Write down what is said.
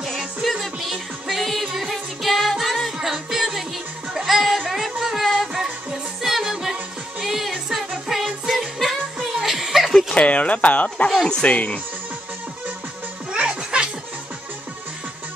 Dance to the beat, wave your hands together, come feel the heat, forever and forever. The cinema is time for prancing. We care about dancing.